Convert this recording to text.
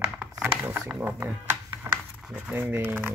Xích một nha. Nhặt nhanh thì.